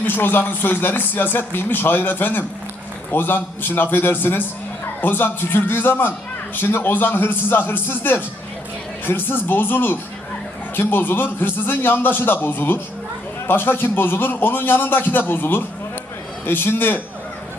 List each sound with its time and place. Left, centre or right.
0.0 s speech: left